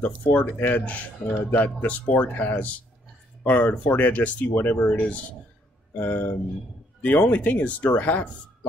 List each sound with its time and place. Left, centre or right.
0.0 s speech: left
0.8 s speech: left
4.6 s speech: left
4.8 s speech: left